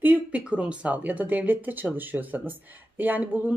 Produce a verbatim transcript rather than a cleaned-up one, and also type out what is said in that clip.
Büyük bir kurumsal ya da devlette çalışıyorsanız, yani bulunduğunuz